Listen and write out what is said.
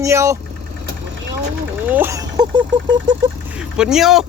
เยี่ยว โอ้ ปวดเยี่ยว